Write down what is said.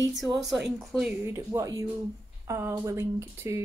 Need to also include what you are willing to